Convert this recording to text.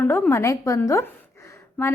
ಮನೆಗೆ ಬಂದು.